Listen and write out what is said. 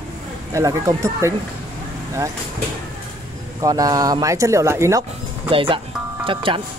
Đây là cái công thức tính. Đấy. Còn máy chất liệu là inox, dày dặn, chắc chắn.